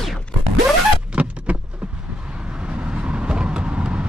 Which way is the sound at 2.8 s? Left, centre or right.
Right.